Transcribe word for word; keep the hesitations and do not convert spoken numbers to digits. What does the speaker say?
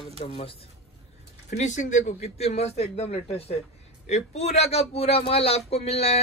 एकदम मस्त फिनिशिंग देखो कितनी मस्त, एकदम लेटेस्ट है। ये पूरा का पूरा माल आपको मिलना है।